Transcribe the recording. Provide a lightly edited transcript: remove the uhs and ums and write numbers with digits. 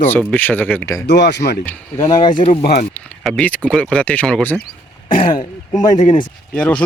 24 শতক এটা। দোআঁশ মাটি। এটা লাগাইছে রূপবান। আর বীজ কোথা থেকে সংগ্রহ করছেন? কোম্পানি থেকে নিয়েছে। এর ওষুধ।